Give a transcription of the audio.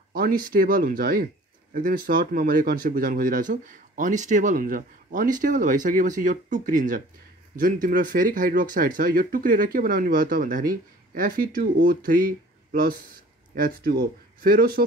Unstable हुन्छ है। एकदमै सर्टमा मैले कन्सेप्ट बुझाउनु खोजिरहेको छु। अनस्टेबल हुन्छ। अनस्टेबल भइसकेपछि यो टुक्रिन्छ। जुन तिम्रो फेरिक हाइड्रोक्साइड छ, यो टुक्रिएर के बनाउने भयो त भन्दाखेरि Fe2O3 plus H2O, फेरोसो।